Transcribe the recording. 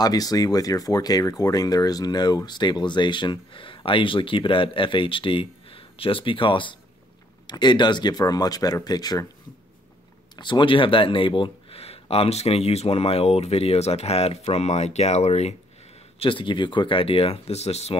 Obviously, with your 4K recording, there is no stabilization. I usually keep it at FHD just because it does give for a much better picture. So once you have that enabled, I'm just going to use one of my old videos I've had from my gallery just to give you a quick idea. This is a